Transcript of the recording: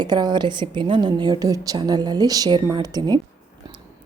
ರವೆ ರೆಸಿಪಿನ ನನ್ನ ಯೂಟ್ಯೂಬ್ ಚಾನಲಲ್ಲಿ ಶೇರ್ ಮಾಡ್ತೀನಿ.